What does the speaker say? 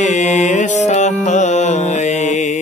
सहाय।